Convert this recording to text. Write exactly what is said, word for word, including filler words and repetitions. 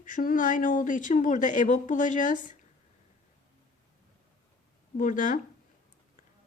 Şunun aynı olduğu için burada EBOB bulacağız. Burada.